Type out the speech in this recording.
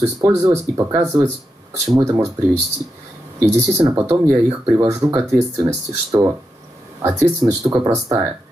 Использовать и показывать, к чему это может привести. И действительно, потом я их привожу к ответственности, что ответственность штука простая.